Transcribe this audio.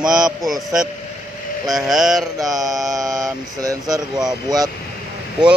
Full set leher dan silencer gua buat full.